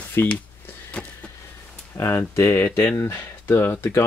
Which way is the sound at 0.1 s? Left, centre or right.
Left.